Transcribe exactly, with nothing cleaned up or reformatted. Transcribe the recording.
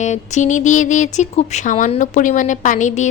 চিনি দিয়ে দিয়েছি, খুব সামান্য পরিমাণে পানি দিয়ে।